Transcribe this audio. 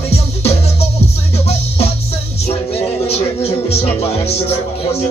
Cigarette butts and Life of the champ can be stopped by accident when you.